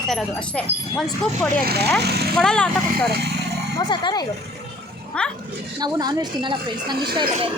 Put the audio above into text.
ಇರೋದು ಅಷ್ಟೇ. ಒಂದು ಸ್ಕೂಪ್ ಕೊಡಿ ಅಂದರೆ ಕೊಡಲ್ಲ ಅಂತ ಕೊಡ್ತಾರೆ. ಮೋಸ ತಾನೇ ಇದು? ಹಾಂ, ನಾವು ನಾನ್ ವೆಜ್ ತಿನ್ನಲ್ಲ ಫ್ರೆಂಡ್ಸ್, ನಂಗೆ ಇಷ್ಟ ಇಲ್ಲ.